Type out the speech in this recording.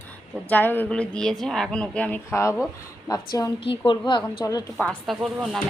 তো যাই হোক, এগুলো দিয়েছে, এখন ওকে আমি খাওয়াবো। ভাবছি এখন কী করবো, এখন চলো একটু পাস্তা করবো না।